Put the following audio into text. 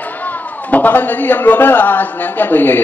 Bapak kan tadi jam 12, nanti atau iya.